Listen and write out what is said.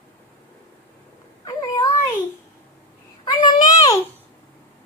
Ano yoy? Ano ni?